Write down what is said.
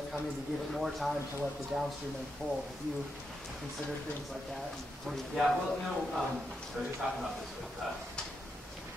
Come in to give it more time to let the downstream unfold. Have you considered things like that? And what do you Yeah, well, no, I was just talking about this with